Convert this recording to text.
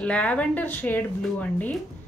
Lavender shade blue అండి.